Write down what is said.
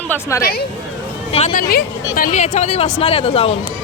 बसणार आहे. हा तन्वी, तन्वी याच्यामध्ये बसणार आहे आता जाऊन.